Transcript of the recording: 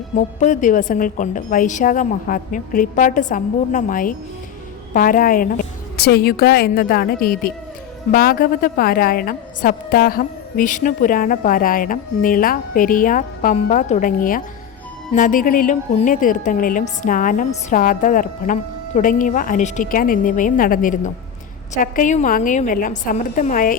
30 ദിവസങ്ങൾ കൊണ്ട് വൈശാഖ മഹാത്മ്യം കിളിപ്പാട്ട് സമ്പൂർണ്ണമായി പാരായണം ചെയ്യുക എന്നതാണ് രീതി. ഭാഗവത പാരായണം, സപ്താഹം, വിഷ്ണു പുരാണ പാരായണം, നിള, പെരിയാർ, പമ്പ തുടങ്ങിയ നദികളിലും പുണ്യതീർത്ഥങ്ങളിലും സ്നാനം, ശ്രാദ്ധതർപ്പണം തുടങ്ങിയവ അനുഷ്ഠിക്കാൻ എന്നിവയും നടന്നിരുന്നു. ചക്കയും മാങ്ങയുമെല്ലാം സമൃദ്ധമായ.